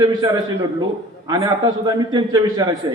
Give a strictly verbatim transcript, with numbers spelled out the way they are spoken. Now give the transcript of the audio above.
विचाराशी लढलो आणि आता सुद्धा मी त्यांच्या विचाराशी आहे.